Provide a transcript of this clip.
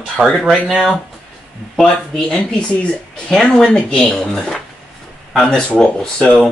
Target right now, but the NPCs can win the game on this roll. So